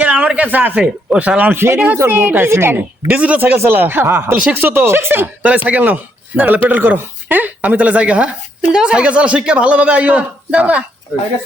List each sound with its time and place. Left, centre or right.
0.0 s a sound: centre
1.1 s speech: centre
1.5 s speech: right
3.2 s speech: right
4.4 s speech: right
5.4 s speech: centre